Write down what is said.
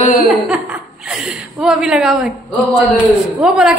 वो अभी लगा हुआ है। वो बोला।